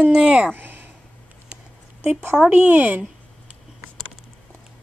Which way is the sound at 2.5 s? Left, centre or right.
Right.